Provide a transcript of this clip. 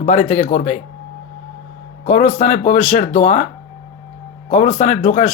বাড়ি থেকে করবে। কবরস্থানে প্রবেশের দোয়া। কবরস্থানে ঢোকার।